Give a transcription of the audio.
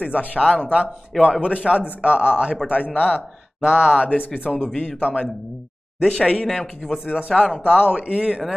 Vocês acharam, tá? Eu vou deixar a reportagem na descrição do vídeo, tá? Mas deixa aí, né, o que vocês acharam, tal, e, né,